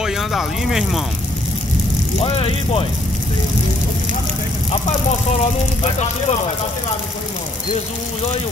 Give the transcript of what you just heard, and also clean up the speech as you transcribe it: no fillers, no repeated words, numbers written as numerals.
Boiando ali, meu irmão. Olha aí, boy. Rapaz, Mossoró não aguenta chuva não. Jesus, olha aí.